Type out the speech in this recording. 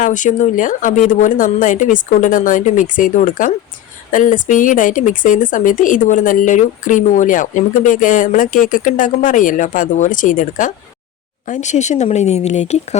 ആവശ്യമൊന്നുമില്ല. അപ്പോൾ ഇതുപോലെ നന്നായിട്ട് വിസ്ക് കൊണ്ട് നന്നായിട്ട് മിക്സ് ചെയ്ത് കൊടുക്കാം. നല്ല സ്പീഡായിട്ട് മിക്സ് ചെയ്യുന്ന സമയത്ത് ഇതുപോലെ നല്ലൊരു ക്രീം പോലെ ആവും. നമുക്ക് നമ്മൾ കേക്കൊക്കെ ഉണ്ടാക്കുമ്പോൾ അറിയാമല്ലോ, അപ്പോൾ അതുപോലെ ചെയ്തെടുക്കാം. അതിനുശേഷം നമ്മൾ ഇതിലേക്ക്